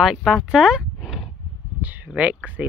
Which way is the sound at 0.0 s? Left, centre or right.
Centre.